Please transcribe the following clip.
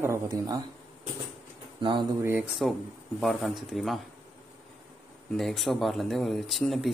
அப்புறம் பார்த்தீங்கன்னா நான் வந்து ஒரு எக்ஸோ பார் காமிச்சு தெரியுமா, இந்த எக்ஸோ பார்லேருந்து ஒரு சின்ன பீஸ்.